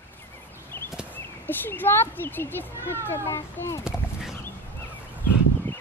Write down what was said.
If she dropped it, she just puts it back in.